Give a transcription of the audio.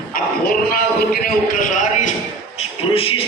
ఆ పూర్ణాహుతిని ఒక్కసారి స్పృశి.